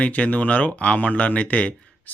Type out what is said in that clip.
చెంది ఉన్నారో ఆ మండలాన్ని అయితే.